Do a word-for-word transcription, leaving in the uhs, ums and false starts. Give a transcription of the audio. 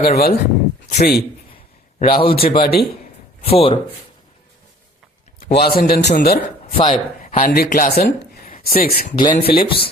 Agarwal three Rahul Tripathi four Washington Sundar five Heinrich Klaasen six Glenn Phillips.